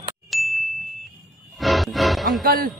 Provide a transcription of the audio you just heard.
Uncle.